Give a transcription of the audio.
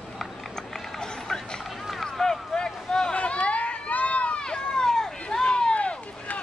Go, Brad, come on! Go, Go!